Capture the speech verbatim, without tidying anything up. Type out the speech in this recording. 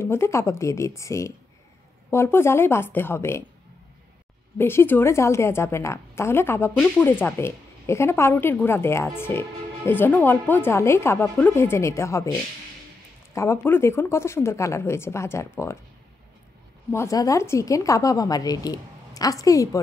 মধ্যে কাবাব দিয়ে দিচ্ছি। অল্প জালেই ভাজতে হবে, বেশি জোরে জাল দেওয়া যাবে না, তাহলে কাবাবগুলো পুড়ে যাবে। এখানে পাউরুটির গুঁড়া দেয়া আছে, এই জন্য অল্প জালেই কাবাবগুলো ভেজে নিতে হবে। কাবাবগুলো দেখুন কত সুন্দর কালার হয়েছে ভাজার পর। মজাদার চিকেন কাবাব আমার রেডি। আজকে এই।